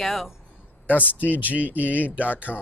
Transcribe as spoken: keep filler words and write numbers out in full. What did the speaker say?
Go? S D G E dot com.